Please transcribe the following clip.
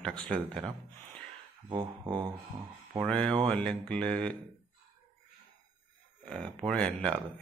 ടെക്സ്റ്റിൽ എഴുതി തരാം. അപ്പോൾ പുഴയോ അല്ലെങ്കിൽ പുഴയല്ല അത്.